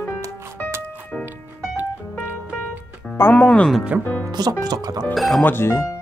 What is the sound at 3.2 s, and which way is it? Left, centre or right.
Speech, left.